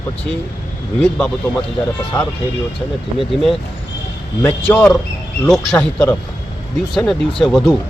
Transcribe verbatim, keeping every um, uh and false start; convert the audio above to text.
પછી વિવિધ બાબતોમાંથી જ્યારે પસાર થઈ રહ્યો છે અને ધીમે ધીમે મેચ્યોર લોકશાહી તરફ દિવસે ને દિવસે વધુ.